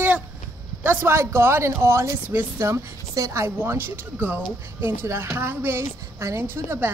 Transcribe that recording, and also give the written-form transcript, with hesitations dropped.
That's why God in all his wisdom said, I want you to go into the highways and into the